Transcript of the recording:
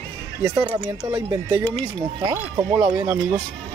Y esta herramienta la inventé yo mismo. ¿Ah? ¿Cómo la ven, amigos?